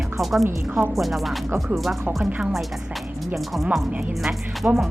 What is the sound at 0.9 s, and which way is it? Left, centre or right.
Speech, centre.